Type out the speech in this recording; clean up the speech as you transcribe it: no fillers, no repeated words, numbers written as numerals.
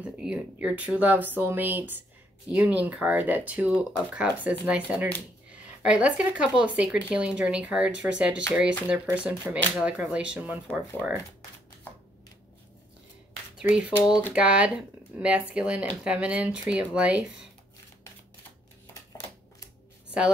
Your true love, soulmate, union card, that Two of Cups is nice energy. All right, let's get a couple of Sacred Healing Journey cards for Sagittarius and their person from Angelic Revelation 144. Threefold God, masculine and feminine, Tree of Life.